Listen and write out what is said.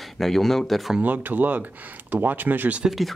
Now you'll note that from lug to lug, the watch measures 53.